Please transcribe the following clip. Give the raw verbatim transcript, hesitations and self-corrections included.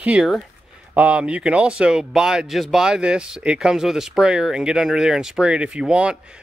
Here. Um, you can also buy, just buy this. It comes with a sprayer and get under there and spray it if you want.